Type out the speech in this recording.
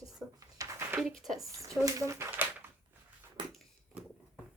Bir iki test çözdüm.